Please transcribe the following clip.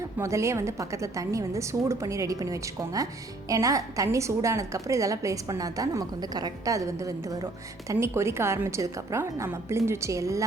முதலே வந்து பக்கத்தில் தண்ணி வந்து சூடு பண்ணி ரெடி பண்ணி வச்சுக்கோங்க. ஏன்னா தண்ணி சூடானதுக்கப்புறம் இதெல்லாம் ப்ளேஸ் பண்ணால் தான் நமக்கு வந்து கரெக்டாக அது வந்து வெந்து வரும். தண்ணி கொதிக்க ஆரம்பித்ததுக்கப்புறம் நம்ம பிழிஞ்சு வச்ச எல்லா